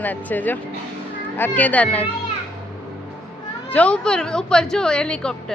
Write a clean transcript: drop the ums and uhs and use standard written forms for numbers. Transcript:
છે જો, આ કેદારનાથ. જો ઉપર ઉપર જો હેલિકોપ્ટર.